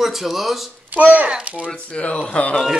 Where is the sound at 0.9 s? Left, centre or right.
Right.